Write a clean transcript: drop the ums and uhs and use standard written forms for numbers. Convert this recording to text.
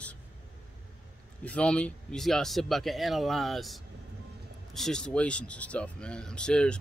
You feel me? You just gotta sit back and analyze the situations and stuff, man. I'm serious.